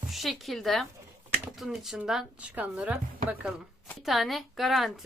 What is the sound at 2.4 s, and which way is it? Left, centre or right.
Speech, right.